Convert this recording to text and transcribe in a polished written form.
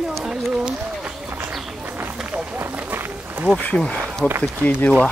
Алло. В общем, вот такие дела.